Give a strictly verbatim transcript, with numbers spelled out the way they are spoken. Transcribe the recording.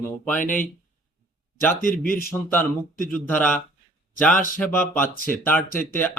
উপায় নেই। জাতির বীর সন্তান মুক্তিযোদ্ধারা যা সেবা পাচ্ছে তার চাইতে।